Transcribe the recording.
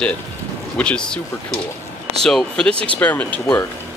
Did, which is super cool. So for this experiment to work,